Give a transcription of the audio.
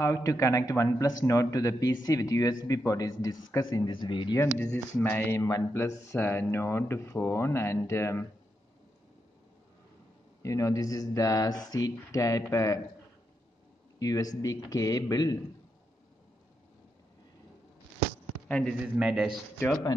How to connect OnePlus Nord to the PC with USB port is discussed in this video. This is my OnePlus Nord phone, and this is the C-type USB cable, and this is my desktop.